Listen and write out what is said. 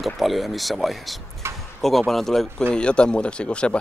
Paljon ja missä vaiheessa. Kokoonpanoon tulee kuitenkin jotain muutoksia, kun.